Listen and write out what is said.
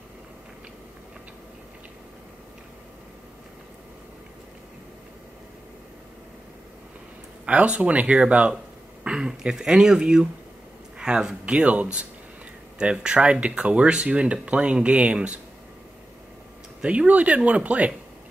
I also want to hear about if any of you have guilds that have tried to coerce you into playing games that you really didn't want to play.